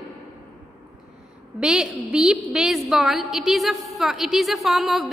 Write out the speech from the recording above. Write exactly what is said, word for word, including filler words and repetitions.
Be- beep baseball. It is a it is a form of.